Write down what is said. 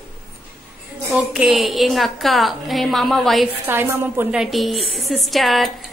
Okay, எங்க அக்கா, என் மாமா ஒய்ஃப், தாய் மாமா பொண்டாட்டி, சிஸ்டர்.